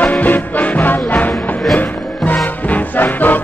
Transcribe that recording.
Pa'lante, un salto.